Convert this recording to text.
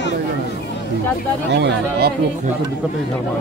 आप लोग दिक्कत है इधर।